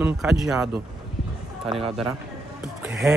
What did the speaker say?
Num cadeado, tá ligado? Era